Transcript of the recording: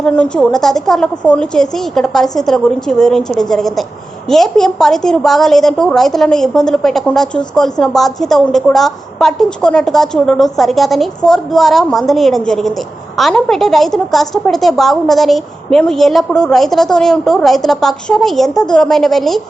నుంచి ఉన్నతాధికారులకు ఫోన్లు చేసి ఇక్కడ పరిస్థితుల గురించి వివరించడం జరిగింది. ఏపీఎం పనితీరు బాగా లేదంటూ రైతులను ఇబ్బందులు పెట్టకుండా చూసుకోవాల్సిన బాధ్యత ఉండి కూడా పట్టించుకున్నట్టుగా చూడడం సరికాదని ఫోర్ ద్వారా మందలియడం జరిగింది. అన్నం పెట్టి రైతును కష్టపెడితే బాగుండదని, మేము ఎల్లప్పుడూ రైతులతోనే ఉంటూ రైతుల పక్షాన ఎంత దూరమైన వెళ్ళి